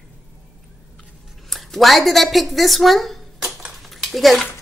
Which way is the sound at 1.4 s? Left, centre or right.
Centre.